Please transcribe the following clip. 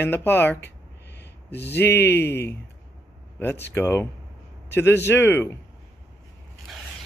In the park. Z. Let's go to the zoo.